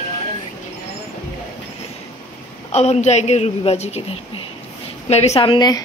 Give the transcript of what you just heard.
अब हम जाएंगे रूबी बाजी के घर पे। मैं भी सामने।